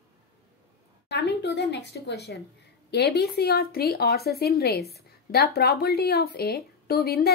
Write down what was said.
Coming to the next question. ABC are 3 horses in race. The probability of A to win the